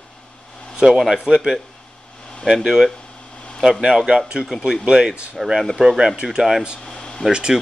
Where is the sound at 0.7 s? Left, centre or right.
Centre.